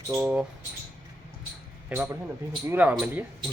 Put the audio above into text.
તો એમાં આપણે છે ને ભીનું પીવરાવા માંડીએ.